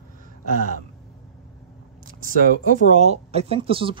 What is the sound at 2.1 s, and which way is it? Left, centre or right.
Speech, right.